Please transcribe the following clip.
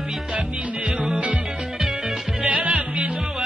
Vitamine o. Yala pigeon.